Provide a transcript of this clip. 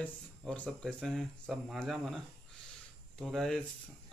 और सब कैसे हैं? सब माजा मना। तो गाइस।